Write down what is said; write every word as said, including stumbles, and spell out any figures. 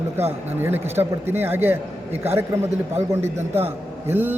ಮೂಲಕ ನಾನು ಹೇಳಕ್ಕೆ ಇಷ್ಟಪಡ್ತೀನಿ. ಹಾಗೆ ಈ ಕಾರ್ಯಕ್ರಮದಲ್ಲಿ ಪಾಲ್ಗೊಂಡಿದ್ದಂಥ ಎಲ್ಲ.